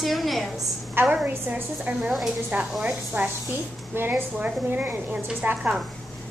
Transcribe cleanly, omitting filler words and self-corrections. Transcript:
2 News. Our resources are middleages.org/fief, manners, Lore of the Manor, and Answers.com.